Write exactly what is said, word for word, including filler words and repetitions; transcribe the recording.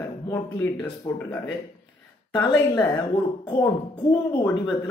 Mottley dress போட்டிருக்காரு. தலையில ஒரு கோன் கூம்பு வடிவத்தில்.